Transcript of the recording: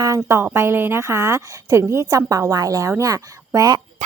างต่อไปเลยนะคะ ถึงที่จำป่าหวายแล้วเนี่ยแวะ